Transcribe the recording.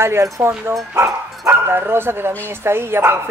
Al fondo, la rosa que también está ahí, ya por fin.